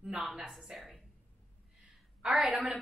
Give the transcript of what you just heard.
Not necessary. All right, I'm gonna